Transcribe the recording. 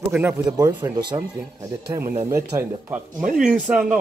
Broken up with a boyfriend or something at the time when I met her in the park. Omanyi binsanga.